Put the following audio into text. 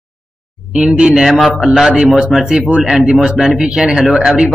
In the name of Allah, the most merciful and the most beneficent. Hello everyone.